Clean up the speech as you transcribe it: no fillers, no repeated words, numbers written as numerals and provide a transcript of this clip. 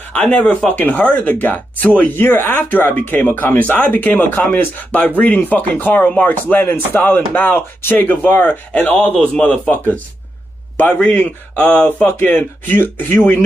I never fucking heard of the guy till a year after I became a communist. I became a communist by reading fucking Karl Marx, Lenin, Stalin, Mao, Che Guevara, and all those motherfuckers. By reading fucking Huey.